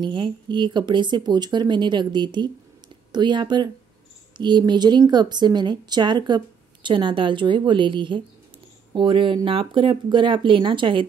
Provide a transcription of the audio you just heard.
है। ये कपड़े से पोंछ कर मैंने रख दी थी। तो यहाँ पर ये मेजरिंग कप से मैंने 4 कप चना दाल जो है वो ले ली है। और नाप कर अगर आप लेना चाहे।